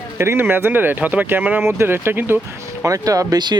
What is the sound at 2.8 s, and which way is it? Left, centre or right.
Speech, right.